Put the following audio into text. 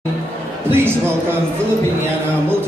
Please welcome Filipiniana.